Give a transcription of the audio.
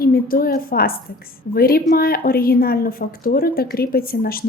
Імітує фастекс. Виріб має оригінальну фактуру та кріпиться на шнурок.